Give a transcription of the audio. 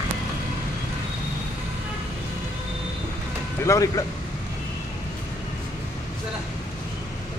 दिलावर इकडं.